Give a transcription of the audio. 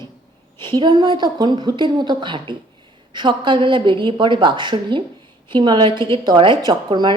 হিরণ্ময় তখন ভূতের মতো খাটে। সকালবেলা বেরিয়ে পড়ে বাক্স নিয়ে, হিমালয় থেকে তরায় চক্কর মারে।